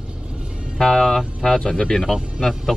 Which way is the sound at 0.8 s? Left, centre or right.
Centre.